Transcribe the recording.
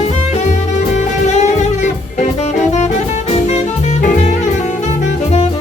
(no speech)